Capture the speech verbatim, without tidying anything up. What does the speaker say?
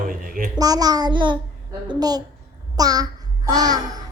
કે. દાદાનું બેટા હા.